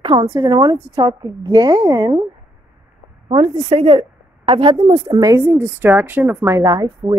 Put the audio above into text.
Concert, and I wanted to talk again. I wanted to say that I've had the most amazing distraction of my life.